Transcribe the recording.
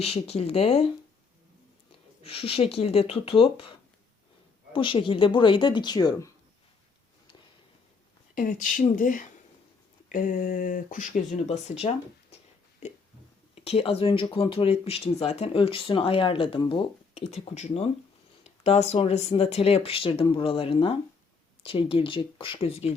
Şekilde şu şekilde tutup bu şekilde burayı da dikiyorum. Evet, şimdi kuş gözünü basacağım. Ki az önce kontrol etmiştim zaten. Ölçüsünü ayarladım bu etek ucunun. Daha sonrasında tele yapıştırdım buralarına. Şey gelecek, kuş gözü gelecek.